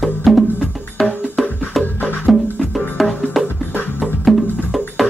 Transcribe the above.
(no speech)